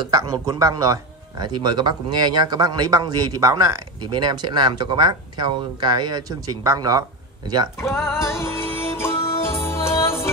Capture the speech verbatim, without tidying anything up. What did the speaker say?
Tặng một cuốn băng rồi. Đấy, thì mời các bác cùng nghe nhá. Các bác lấy băng gì thì báo lại thì bên em sẽ làm cho các bác theo cái chương trình băng đó, được chưa?